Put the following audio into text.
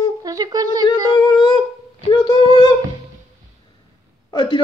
No sé. Ha tirato el boludo. Ha tirato el boludo. Ha tirado.